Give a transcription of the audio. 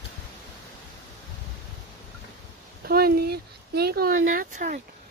Come on, Nico on that side.